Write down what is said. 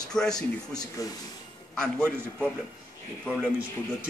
Stress in the food security. And what is the problem? The problem is productivity.